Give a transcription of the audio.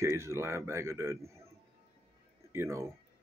Cases, the linebacker doesn't, you know,